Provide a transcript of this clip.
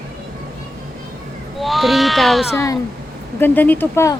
3,000. Ganda nito pa.